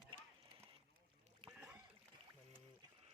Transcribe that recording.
มัน